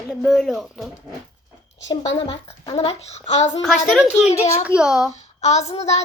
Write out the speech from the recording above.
Böyle oldu. Şimdi bana bak. Bana bak. Ağzını daha deminki Kaşlarım turuncu gibi yap. çıkıyor. Ağzını daha